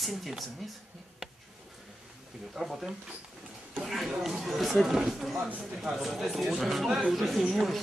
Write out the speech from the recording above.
Семь тельцев вниз. Вперед. Работаем. Ты уже с ним можешь.